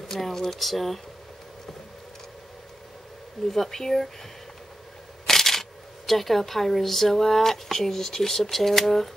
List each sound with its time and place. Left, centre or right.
0.1 s speech: centre
3.4 s speech: centre
5.2 s speech: centre